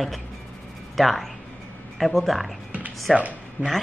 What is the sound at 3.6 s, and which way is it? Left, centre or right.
Speech, right.